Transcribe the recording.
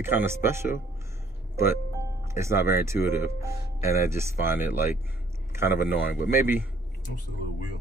Kind of special, but it's not very intuitive, and I just find it like kind of annoying. But maybe What's the little wheel?